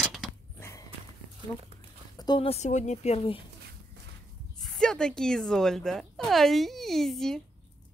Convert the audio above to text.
Ну, кто у нас сегодня первый? Все-таки Изольда. Ай, Изи.